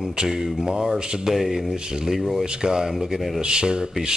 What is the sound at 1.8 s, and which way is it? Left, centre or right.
Speech, centre.